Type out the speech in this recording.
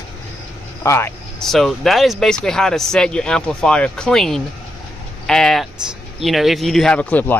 Alright, so that is basically how to set your amplifier clean at, you know, if you do have a cliplite.